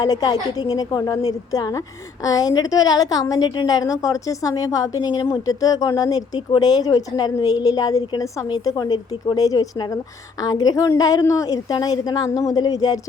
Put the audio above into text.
കാലൊക്കെ ആക്കിയിട്ട് ഇങ്ങനെ കൊണ്ടുവന്നിരുത്തുകയാണ്. എന്റെ അടുത്ത് ഒരാൾ കമന്റ് ഇട്ടിട്ടുണ്ടായിരുന്നു, കുറച്ച് സമയം പാപ്പിനെ ഇങ്ങനെ മുറ്റത്ത് കൊണ്ടുവന്ന് ഇരുത്തിക്കൂടെ ചോദിച്ചിട്ടുണ്ടായിരുന്നു, വെയിലില്ലാതിരിക്കുന്ന സമയത്ത് കൊണ്ടിരുത്തിക്കൂടെ ചോദിച്ചിട്ടുണ്ടായിരുന്നു. ആഗ്രഹം ഉണ്ടായിരുന്നു ഇരുത്തണം ഇരുത്തണം അന്ന് മുതൽ വിചാരിച്ചു.